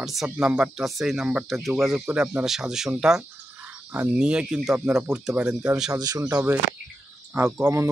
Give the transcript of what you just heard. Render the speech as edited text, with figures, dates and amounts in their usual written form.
WhatsApp নাম্বারটা আছে, এই নাম্বারটা যোগাযোগ করে আপনারা সাজেশনটা নিয়ে কিন্তু আপনারা পড়তে পারেন, কারণ সাজেশনটা হবে কমন।